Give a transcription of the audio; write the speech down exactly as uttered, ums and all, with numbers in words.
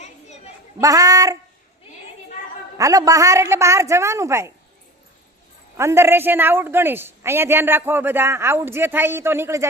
બહાર. હાલો, બહાર એટલે બહાર જવાનું ભાઈ. અંદર રહેશે ને આઉટ ગણીશ. અહીંયા ધ્યાન રાખો બધા. આઉટ જે થાય એ તો નીકળી જાય.